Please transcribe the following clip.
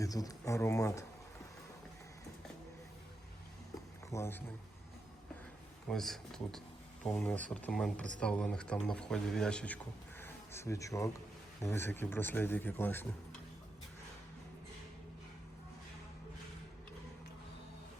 І тут аромат. Класний. Ось тут повний асортимент представлених там на вході в ящичку свічок. Дивись, які браслетики класні.